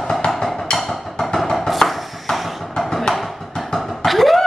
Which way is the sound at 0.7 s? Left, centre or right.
Centre.